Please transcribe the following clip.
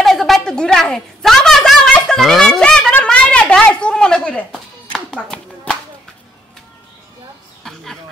যে বাইতে ঘুরে আহে। যাও যাও, আজকে জানি মাইরা দেয় চোর মনে কইরে।